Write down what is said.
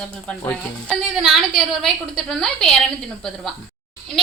பண்றாங்க. வந்து இது 460 ரூபாய்க்கு கொடுத்துட்டு இருந்தோம். இப்போ 230 ரூபாய்.